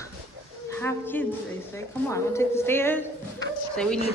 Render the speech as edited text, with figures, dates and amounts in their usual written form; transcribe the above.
Have kids, they say. Come on, wanna take the stairs? So we need.